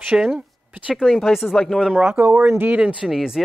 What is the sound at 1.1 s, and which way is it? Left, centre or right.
Speech, centre.